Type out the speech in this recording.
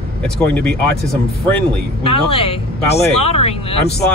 It's going to be autism friendly. Ballet. Ballet. Slaughtering this.